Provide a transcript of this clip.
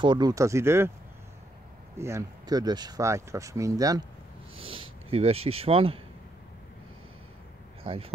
Fordult az idő, ilyen ködös, fájtlas minden, hűvös is van. Hány